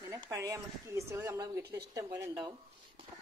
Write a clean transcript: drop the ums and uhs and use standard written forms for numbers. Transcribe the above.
ഇങ്ങനെ പഴയ നമുക്ക് കീസുകൾ നമ്മളെ വീട്ടിൽ ഇഷ്ടം പോലെ ഉണ്ടാവും.